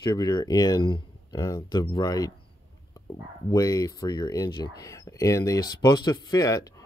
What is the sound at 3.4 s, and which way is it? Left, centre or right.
Speech, centre.